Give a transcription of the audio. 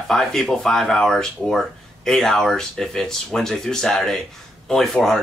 5 people, 5 hours, or 8 hours if it's Wednesday through Saturday, only $400.